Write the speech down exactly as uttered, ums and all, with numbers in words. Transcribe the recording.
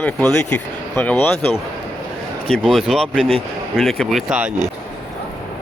Великих паровозів, які були зроблені в Великобританії.